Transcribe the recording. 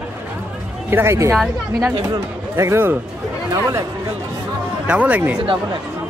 কিতা খাইতে? মিনাল, মিনাল। Egg roll. Double egg, single. Double egg নি? Double egg.